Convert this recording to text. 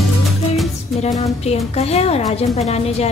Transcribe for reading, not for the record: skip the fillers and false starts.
friends, मेरा नाम प्रियंका है और आज हम बनाने जा